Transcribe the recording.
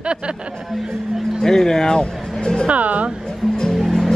Hey now. Aw.